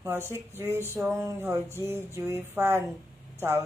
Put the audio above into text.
我食煮餸，可以煮飯。炒。